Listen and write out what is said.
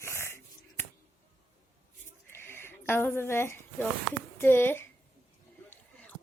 Oldu ve yok bitti.